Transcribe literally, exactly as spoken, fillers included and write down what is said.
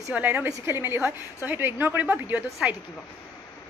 বেছি হ'লে এনেও বেছি খেলি মেলি হয়। চ' সেইটো ইগন'ৰ কৰিব, ভিডিঅ'টো চাই থাকিব।